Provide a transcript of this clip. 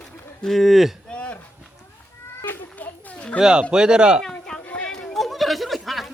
Ih. Kuya, pwede ra.